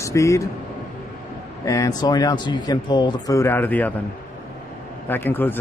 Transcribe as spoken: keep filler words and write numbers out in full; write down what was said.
Speed and slowing down so you can pull the food out of the oven. That concludes.